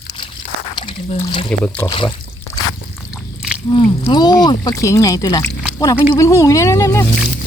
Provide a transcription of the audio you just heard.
เบิ่งเด้อ เดี๋ยวเบิ่งกล่องก่อน โอ้ย ปลาเข็งใหญ่ตัวละ โอ้น่ะ เพิ่นอยู่เป็นหูอยู่เนี่ย เนี่ย เนี่ย